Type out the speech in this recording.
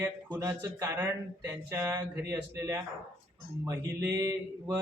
या खुनाचं कारण त्यांच्या घरी असलेल्या महिलेवर.